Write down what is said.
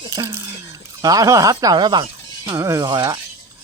หาโทรศัพท์เจ้าแล้วบัง เออ ข้อยอะ